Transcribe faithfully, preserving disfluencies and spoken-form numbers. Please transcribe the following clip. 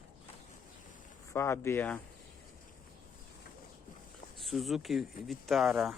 Фабія, Suzuki Vitara.